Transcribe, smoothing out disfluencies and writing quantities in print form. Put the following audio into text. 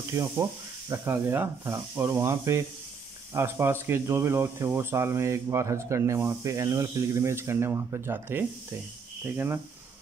को रखा गया था। और वहाँ पे आसपास के जो भी लोग थे वो साल में एक बार हज करने वहाँ पे, एनुअल पिलग्रिमेज करने वहाँ पे जाते थे, ठीक है ना।